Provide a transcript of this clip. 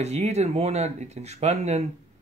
Jeden Monat mit den spannenden.